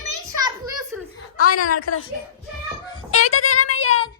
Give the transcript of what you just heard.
Çarpılıyorsunuz. Aynen arkadaşlar. Evde denemeyin.